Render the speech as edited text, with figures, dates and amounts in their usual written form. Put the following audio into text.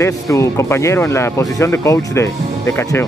Es tu compañero en la posición de coach de cacheo.